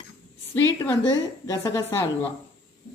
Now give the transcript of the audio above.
Sweet வந்து கசகசா அல்வா.